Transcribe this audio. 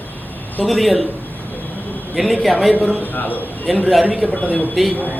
தொகுதிகள் எண்ணிக்கை அமையப்பெறும் என்று அறிவிக்கப்பட்டதையொட்டி.